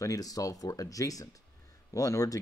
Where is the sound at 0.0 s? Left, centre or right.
Left.